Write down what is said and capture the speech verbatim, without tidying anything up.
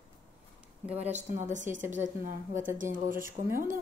Говорят, что надо съесть обязательно в этот день ложечку меда.